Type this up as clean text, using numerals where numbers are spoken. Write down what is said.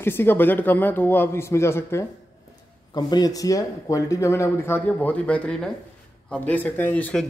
किसी का बजट कम है तो वो आप इसमें जा सकते हैं। कंपनी अच्छी है, क्वालिटी भी मैंने आपको दिखा दिया, बहुत ही बेहतरीन है। आप देख सकते हैं इसके।